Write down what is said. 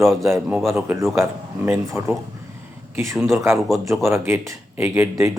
রওজায় মোবারকে ঢোকার মেন ফটক। কি সুন্দর কারুকার্য করা গেট, এই গেট দিয়ে।